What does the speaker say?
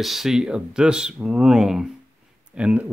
See of this room and